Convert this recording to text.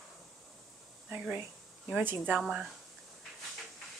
Gregory，你会紧张吗？